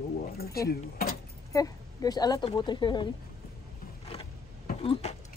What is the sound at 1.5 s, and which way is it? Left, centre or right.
Speech, centre.